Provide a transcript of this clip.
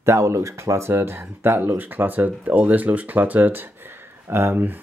That all looks cluttered. That looks cluttered. All this looks cluttered.